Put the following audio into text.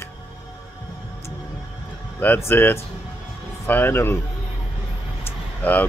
That's it. Final.